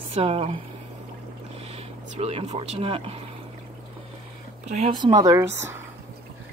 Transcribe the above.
So it's really unfortunate. But I have some others.